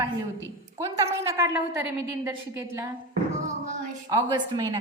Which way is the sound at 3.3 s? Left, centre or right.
Right.